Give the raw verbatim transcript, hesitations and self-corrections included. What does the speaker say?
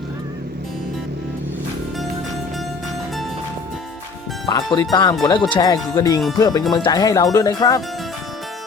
ฝากกดติดตามกดไลค์กดแชร์กดกระดิ่งเพื่อเป็นกำลังใจให้เราด้วยนะครับ